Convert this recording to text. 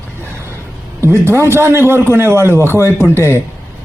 విధ్వంసాన్ని కోరుకునే వాళ్ళు ఒకవైపు ఉంటే,